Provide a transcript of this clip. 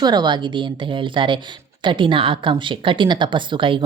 ನಶ್ವರವಾಗಿದೆ ಅಂತ ಹೇಳ್ತಾರೆ. ಕಠಿಣ ಆಕಾಂಕ್ಷೆ, ಕಠಿಣ ತಪಸ್ಸು ಕೈಗೊಂಡು.